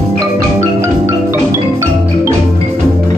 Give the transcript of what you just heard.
(no speech)